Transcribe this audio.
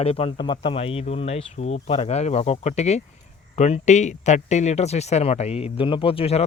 పాడి పంట మొత్తం 5 ఉన్నాయి సూపర్గా. ఒక్కొక్కటికి 20-30 లీటర్స్ ఇస్తాయన్నమాట. ఈ దున్నపోతు చూసారా?